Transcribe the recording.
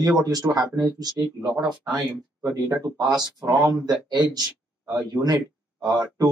What used to happen is it used to take a lot of time for data to pass from the edge unit to